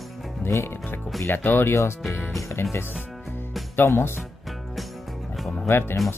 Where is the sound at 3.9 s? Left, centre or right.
Left.